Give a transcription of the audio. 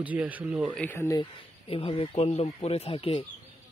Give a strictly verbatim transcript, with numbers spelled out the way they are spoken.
যে আসলে এখানে এভাবে কন্ডম পরে থাকে।